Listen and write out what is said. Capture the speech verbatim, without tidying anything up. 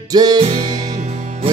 Day.